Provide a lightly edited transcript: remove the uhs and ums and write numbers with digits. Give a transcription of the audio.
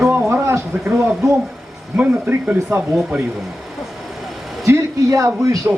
Закривав гараж, закривав дом, в мене три колеса було порізано. Тільки я вийшов.